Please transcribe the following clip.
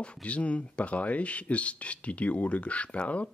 In diesem Bereich ist die Diode gesperrt.